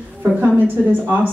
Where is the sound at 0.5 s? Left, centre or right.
Right.